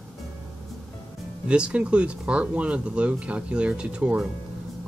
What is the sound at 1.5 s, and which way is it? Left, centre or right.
Speech, right.